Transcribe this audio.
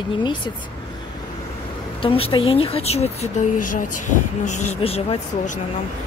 Месяц, потому что я не хочу отсюда уезжать, но выживать сложно нам.